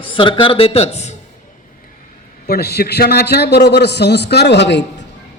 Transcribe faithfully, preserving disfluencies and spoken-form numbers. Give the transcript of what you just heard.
सरकार देतच, पण शिक्षणाच्या बरोबर संस्कार व्हावेत.